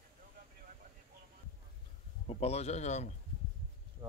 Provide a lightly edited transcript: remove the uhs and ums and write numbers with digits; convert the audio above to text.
Vou pra lá já já, mano.